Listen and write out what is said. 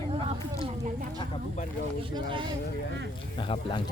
นะครับหลัง